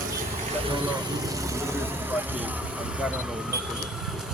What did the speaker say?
గతంలో తెలుగుదేశం పార్టీ అధికారంలో ఉన్నప్పుడు.